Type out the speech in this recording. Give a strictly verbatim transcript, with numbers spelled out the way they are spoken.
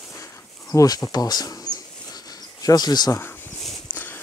Лось попался. Сейчас лиса.